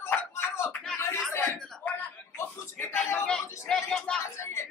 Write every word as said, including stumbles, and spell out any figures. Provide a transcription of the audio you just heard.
मारो, वो कुछ भी करे, वो पोजीशन नहीं छूटना चाहिए।